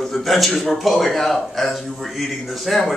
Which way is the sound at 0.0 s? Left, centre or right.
Centre.